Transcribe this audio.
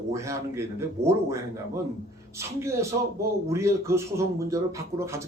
오해하는 게 있는데 뭘 오해했냐면 성경에서 뭐 우리의 그 소송 문제를 밖으로.